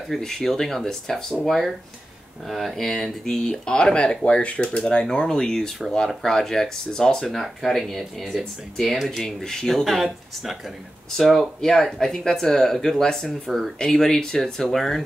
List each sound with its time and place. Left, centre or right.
0.1 s speech: centre
8.7 s speech: centre